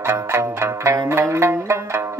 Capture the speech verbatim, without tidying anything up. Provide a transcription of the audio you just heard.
落語家マンの。